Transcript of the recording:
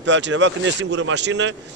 Pe altcineva când ești singură mașină.